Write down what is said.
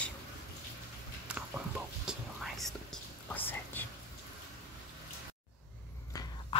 Um pouquinho mais do que o 7.